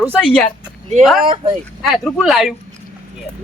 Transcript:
છે યાર. લે ભાઈ. આ ધ્રુવ કોણ લાવ્યું?